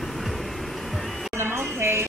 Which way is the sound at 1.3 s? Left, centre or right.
Right.